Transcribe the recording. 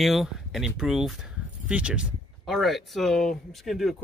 New and improved features. All right, so I'm just gonna do a quick